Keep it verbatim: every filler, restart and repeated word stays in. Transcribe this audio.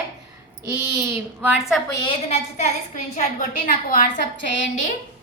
ఈ వాట్సాప్ ఏది నచ్చితే అది స్క్రీన్ షాట్ కొట్టి నాకు వాట్సాప్ చేయండి.